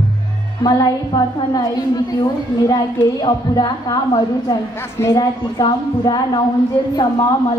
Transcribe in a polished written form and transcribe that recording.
मलाई पर्खन है मृत्यु, मेरा केही अपुरा कामहरू छन्। मेरा ती काम पुरा नहुन्जेलसम्म।